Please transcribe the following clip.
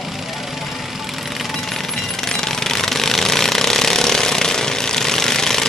(no speech)